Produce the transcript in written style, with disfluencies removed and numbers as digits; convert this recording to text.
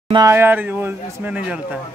ना यार, वो इसमें नहीं जलता है।